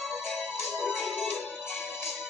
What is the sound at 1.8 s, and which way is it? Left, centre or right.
Music, left.